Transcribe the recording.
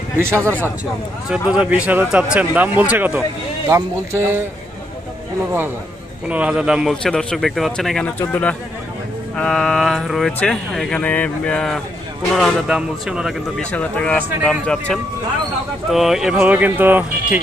20,000 চাচ্ছি আমরা। 14টা 20,000 চাচ্ছেন, দাম বলছে কত? দাম বলছে 15,000। 15,000 দাম বলছে। দর্শক দেখতে পাচ্ছেন এখানে 14টা রয়েছে, এখানে 15,000 দাম বলছে, ওনারা কিন্তু 20,000 টাকা দাম চাচ্ছেন। তো এভাবেও কিন্তু ঠিক।